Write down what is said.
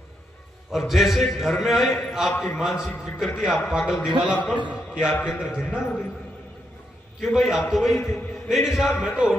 और जैसे घर में आए आपकी मानसिक विकृति, आप पागल दीवालापन कि आपके अंदर घृणा हो गई। क्यों भाई, आप तो वही थे। नहीं नहीं साहब, मैं तो।